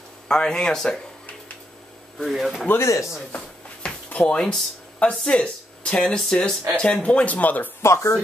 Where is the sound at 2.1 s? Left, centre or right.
Centre.